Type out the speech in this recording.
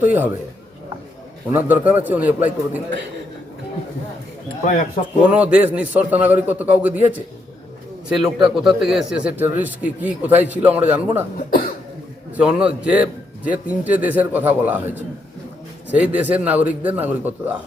হবে, ওনার দরকার আছে, উনি অ্যাপ্লাই করে দিন। প্রায় এক সপ্তাহ। কোনো দেশ নিঃশর্ত নাগরিকত্ব কাউকে দিয়েছে? সে লোকটা কোথা থেকে এসেছে, সে টেররিস্ট কি কি কোথায় ছিল আমরা জানবো না? সে অন্য যে যে তিনটে দেশের কথা বলা হয়েছে, সেই দেশের নাগরিকদের নাগরিকত্ব দেওয়া।